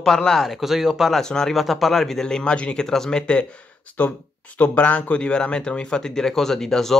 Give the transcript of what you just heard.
Parlare? Cosa vi devo parlare? Sono arrivato a parlarvi delle immagini che trasmette sto branco di veramente, non mi fate dire cosa, di DAZN.